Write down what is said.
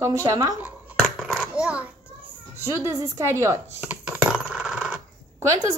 Como chama? Judas Iscariotes. Quantos